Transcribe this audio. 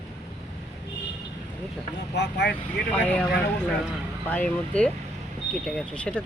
বুঝেছো? পায়ে আবার না, পায়ের মধ্যে কেটে গেছে সেটা।